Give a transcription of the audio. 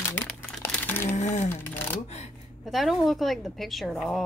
No. But that don't look like the picture at all.